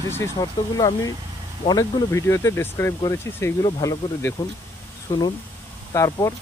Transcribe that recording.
সেই শর্তগুলো আমি অনেকগুলো ভিডিওতে ডেসক্রাইব করেছি, সেইগুলো ভালো করে দেখুন, শুনুন, তারপর।